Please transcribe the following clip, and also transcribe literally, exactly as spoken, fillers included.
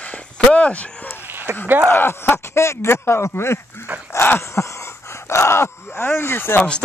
Push! Go! I can't go, man. You owned yourself. I'm